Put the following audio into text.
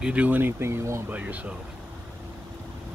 You do anything you want by yourself.